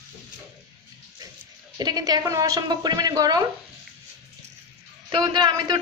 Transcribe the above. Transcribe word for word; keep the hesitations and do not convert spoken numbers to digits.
এটা কিন্তু এখন অসম্ভব পরিমাণে গরম। তো বন্ধুরা, আমি তো।